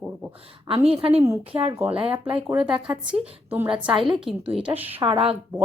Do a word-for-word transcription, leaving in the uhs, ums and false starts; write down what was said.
করব। আমি এখানে মুখে আর গলায় অ্যাপ্লাই করে দেখাচ্ছি, তোমরা চাইলে কিন্তু এটা সারা।